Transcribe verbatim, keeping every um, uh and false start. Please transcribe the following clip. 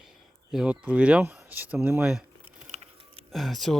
Я от провіряв, чи там немає е, цього.